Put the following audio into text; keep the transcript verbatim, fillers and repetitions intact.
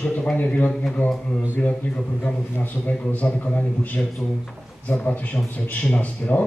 Przygotowanie wieloletniego, wieloletniego programu finansowego za wykonanie budżetu za dwa tysiące trzynasty rok.